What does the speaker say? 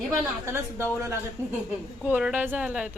हे बघ ना, हाताला सुद्धा ओलं लागत नाही. कोरडा झालाय तो.